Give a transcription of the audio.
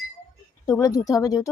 তো ওগুলো ধুতে হবে যেহেতু।